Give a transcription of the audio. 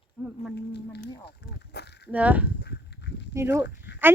มันไม่ออกลูก เหรอ ไม่รู้